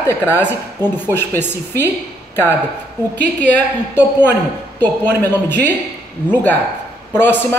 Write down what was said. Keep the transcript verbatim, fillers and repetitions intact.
Crase quando for especificado. O que que é um topônimo? Topônimo é nome de lugar. Próxima.